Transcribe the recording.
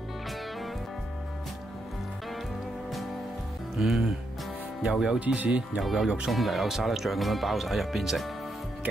嗯，又有芝士，又有肉鬆，又有沙律醬咁樣包晒喺入邊食。